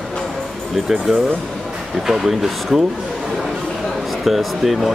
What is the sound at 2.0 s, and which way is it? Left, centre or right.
Speech, centre.